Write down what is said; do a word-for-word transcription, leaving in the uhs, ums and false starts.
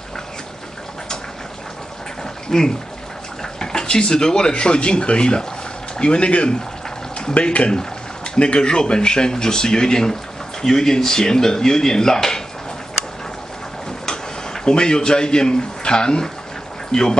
嗯，其实对我来说已经可以了，因为那个 bacon 那个肉本身就是有一点，有一点咸的，有一点辣。我们有加一点糖，有。